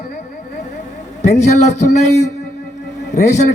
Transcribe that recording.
పెన్షన్లు వస్తున్నాయి, రేషన్.